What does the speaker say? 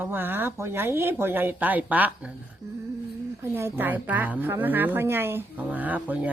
มาหาพ่อใหญ่พ่อใหญ่ตายปะนั่นน่ะ อืมพ่อใหญ่ตายปะ มาถาม เขามาหาพ่อใหญ่ เขามาหาพ่อใหญ่